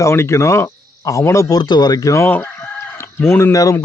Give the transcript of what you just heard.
கவனிக்கணும். அவனை பொறுத்த வரைக்கும் 3 நேரம்.